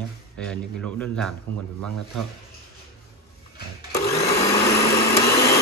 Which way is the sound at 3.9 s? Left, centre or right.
Centre.